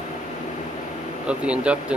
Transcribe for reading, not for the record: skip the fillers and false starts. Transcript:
of the inductance.